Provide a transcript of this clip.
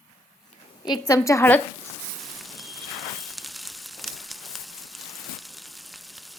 1 चमचा हळद.